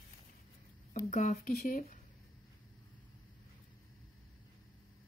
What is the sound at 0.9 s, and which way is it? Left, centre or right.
Speech, left.